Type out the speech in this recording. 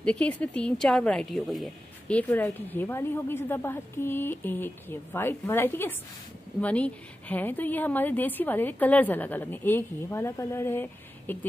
देखिए इसमें 3-4 वैरायटी हो गई है। एक वैरायटी ये वाली होगी सदाबहार की, एक ये वाइट वैरायटी के मनी है, तो ये हमारे देसी वाले कलर्स अलग अलग हैं। एक ये वाला कलर है, एक।